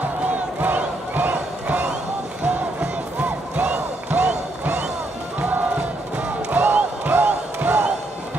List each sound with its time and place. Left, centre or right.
0.6 s crowd: right
2.4 s music: right
6.5 s crowd: right